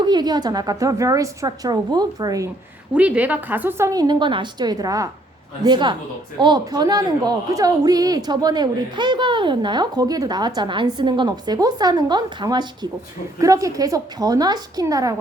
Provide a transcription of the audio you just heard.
여기 얘기하잖아. 아까 the very structure of brain. 우리 뇌가 가소성이 있는 건 아시죠, 얘들아? 뇌가 안 쓰는 것 없애는 거. 변하는 거. 그죠? 우리 저번에 우리 네. 8과였나요? 거기에도 나왔잖아. 안 쓰는 건 없애고 쓰는 건 강화시키고. 그렇게 계속 변화시킨다라고.